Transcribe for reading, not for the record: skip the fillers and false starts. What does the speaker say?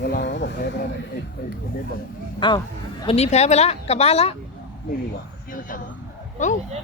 เราเขาบอกแพ้ไปแล้วไอ้เบสบอก อ้าววันนี้แพ้ไปละกลับบ้านละ ไม่รู้อ่ะ เอ้า